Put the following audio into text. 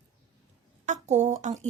Ako ang